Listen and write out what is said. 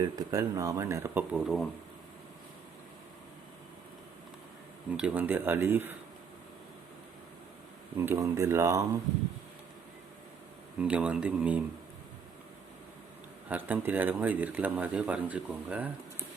எழுத்துக்கள் நாம் நிரப்ப போகிறோம். இங்கே வந்து அலீஃப், இங்கே வந்து லாம், இங்கே வந்து மீம். அர்த்தம் தெரியாதவங்க இது இருக்கிற மாதிரியே வரைஞ்சிக்கோங்க.